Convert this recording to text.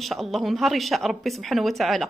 شاء الله ونهار يشاء ربي سبحانه وتعالى.